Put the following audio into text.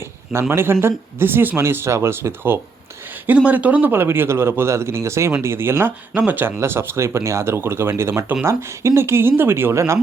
நான் Manikandan. This is Mani's travels with hope. இது மாதிரி தொடர்ந்து பல வீடியோக்கள் வரப்போது அதுக்கு நீங்கள் செய்ய வேண்டியது எல்லாம் நம்ம சேனலை சப்ஸ்கிரைப் பண்ணி ஆதரவு கொடுக்க வேண்டியது மட்டும்தான். இன்றைக்கி இந்த வீடியோவில் நம்ம